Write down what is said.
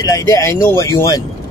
Like that, I know what you want.